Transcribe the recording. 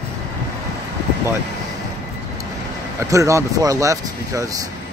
But I put it on before I left because